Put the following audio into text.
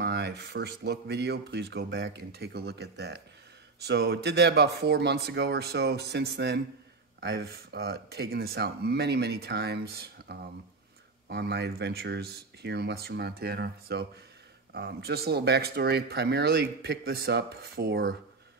My first look video, please go back and take a look at that. So did that about 4 months ago or so. Since then, I've taken this out many, many times on my adventures here in Western Montana. So just a little backstory. Primarily picked this up for